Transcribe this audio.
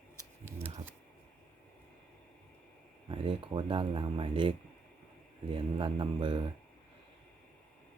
นี่นะครับ หมายเลขโค้ดด้านหลังหมายเลข เหรียญ run number.